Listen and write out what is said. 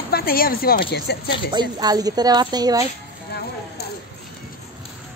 बात है, अब सिवा बचे, से, से, से। भाई, आली की तरह बात नहीं है भाई।